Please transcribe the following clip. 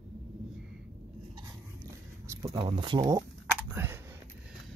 Let's put that on the floor.